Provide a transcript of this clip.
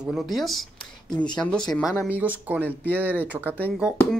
Buenos días, iniciando semana, amigos, con el pie derecho. Acá tengo un